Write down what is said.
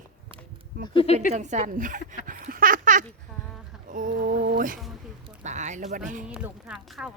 มันคือเป็นจังสัน สวัสดีค่ะ โอ้ย ตายแล้ววันนี้ ตอนนี้หลงทางเข้า